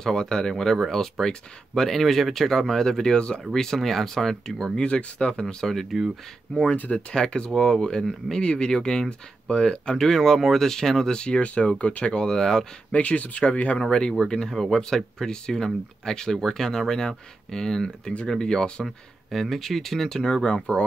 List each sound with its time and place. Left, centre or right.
0.0 s speech: centre
4.7 s speech: left
5.7 s speech: centre
6.5 s speech: left; by 11.1 s centre
11.1 s speech: left
12.9 s speech: left
13.8 s speech: centre
18.9 s speech: centre